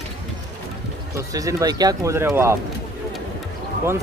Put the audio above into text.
तो सृजन भाई क्या खोज रहे हो आप? कौन?